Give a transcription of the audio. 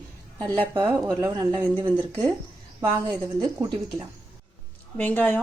நல்லா இப்போ ஓரளவு நல்லா வெந்து வந்திருக்கு. வாங்க இதை வந்து கூட்டி வைக்கலாம். வெங்காயம்.